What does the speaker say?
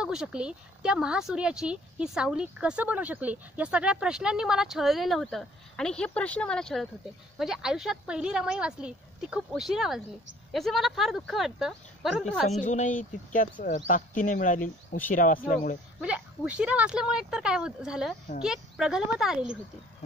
जगू शकली, त्या महासूर्याची ही सावली कसं बनवू शकली, या सगळ्या प्रश्नांनी मला छळलेलं होतं आणि हे प्रश्न मला छळत होते. म्हणजे आयुष्यात पहिली रमाई वाचली ती खूप उशिरा वाचली, याचे मला फार दुःख वाटतं, परंतु ती समजूनही तितक्याच ताकदीने मिळाली उशिरा वाचल्यामुळे. म्हणजे उशिरा वाचल्यामुळे एकतर काय झालं की एक प्रगल्भता आलेली होती.